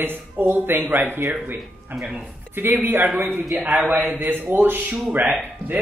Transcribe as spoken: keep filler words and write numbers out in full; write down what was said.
This old thing right here. Wait, I'm gonna move. Today we are going to D I Y this old shoe rack. This